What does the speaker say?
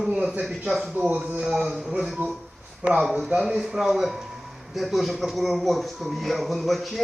Зроблено це під час судового розгляду справи даної справи, де той же прокурор Вовчиков є обвинувачем.